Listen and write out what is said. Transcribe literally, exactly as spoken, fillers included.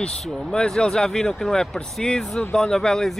Mas eles já viram que não é preciso. Dona Bela.